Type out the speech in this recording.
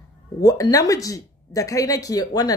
Namiji da kai nake wannan.